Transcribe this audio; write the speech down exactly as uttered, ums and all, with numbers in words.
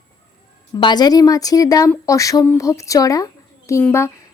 বাজারে মাছের দাম অসম্ভব চড়া কিংবা।